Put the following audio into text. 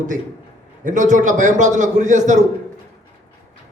ఎన్నో చోట్ల భయంభ్రాంతులకు గురి చేస్తారు.